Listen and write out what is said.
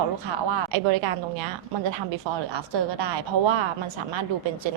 ลูกค้าว่าไอ้บริการตรงเนี้ยมันจะทำ before หรือ after ก็ได้ เพราะว่ามันสามารถดูเป็น